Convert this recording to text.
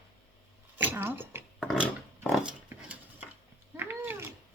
เอา